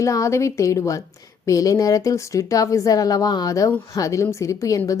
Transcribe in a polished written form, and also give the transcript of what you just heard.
ஆதவை தேடுவாள். வேலை நேரத்தில் strict officer அல்லவா ஆதவ். அதிலும் சிரிப்பு என்பது.